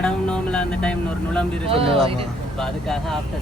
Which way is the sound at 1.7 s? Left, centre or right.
Centre.